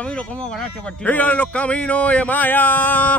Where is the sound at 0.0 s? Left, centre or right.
Centre.